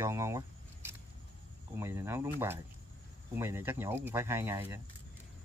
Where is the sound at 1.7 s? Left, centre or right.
Centre.